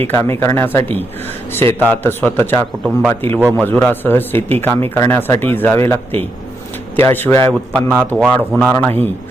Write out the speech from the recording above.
कामे करण्यासाठी शेतात स्वतःच्या कुटुंबातील व मजुरासह शेती कामे करण्यासाठी जावे लागते. त्याशिवाय उत्पन्नात वाढ होणार नाही.